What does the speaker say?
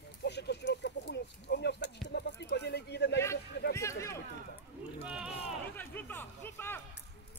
Poszedł do środka, po chuju, on miał stać przy tym napastniku, a nie Lejwi 1 na 1 w bramce schodzimy, kurwa. Rzuta, rzuta!